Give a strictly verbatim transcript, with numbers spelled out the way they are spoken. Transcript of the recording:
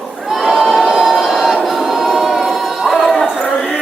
Слава Україні!